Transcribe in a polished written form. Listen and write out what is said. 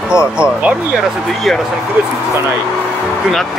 悪いやらせといいやらせの区別もつかないくなって。